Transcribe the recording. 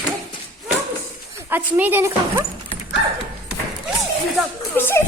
Açmayı dene kanka. Bir dakika. Bir şey.